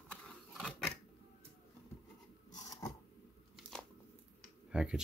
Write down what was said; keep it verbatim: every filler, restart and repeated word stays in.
Package.